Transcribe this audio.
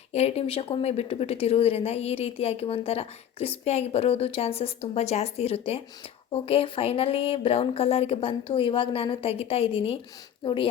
2 ನಿಮಿಷಕ್ಕೊಮ್ಮೆ ಬಿಟ್ಟು ಬಿಟ್ಟು ತಿರುವುದ್ರಿಂದ ಈ ರೀತಿಯಾಗಿ ಒಂಥರ ಕ್ರಿಸ್ಪಿಯಾಗಿ ಬರೋದು ಚಾನ್ಸಸ್ ತುಂಬ ಜಾಸ್ತಿ ಇರುತ್ತೆ. Okay, finally brown ಕಲರ್ಗೆ ಬಂತು. ಇವಾಗ ನಾನು ತೆಗಿತಾ ಇದ್ದೀನಿ ನೋಡಿ.